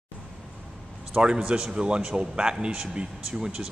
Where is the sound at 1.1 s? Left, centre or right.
Centre.